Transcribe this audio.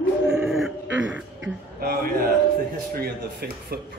Oh yeah, the history of the fake footprint.